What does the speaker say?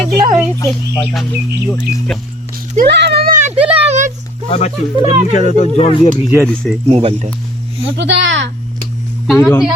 এগুলো হয়েছে। তুলা মামা, তুলা। বাচ্চু, এটা মুছে তো জল দিয়ে ভিজিয়ে দিছে মোবাইলটা। মোটুদা। এইরকম।